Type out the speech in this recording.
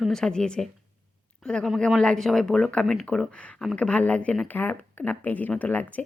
সুন্দর সাজিয়েছে। তো দেখো আমাকে কেমন লাগছে সবাই বলো, কমেন্ট করো, আমাকে ভালো লাগছে না খারাপ না পেঁচির মতো লাগছে।